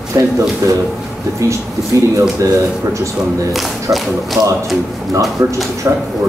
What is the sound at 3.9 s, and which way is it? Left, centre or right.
Speech, right.